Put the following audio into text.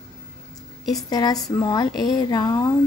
इस तरह small a round.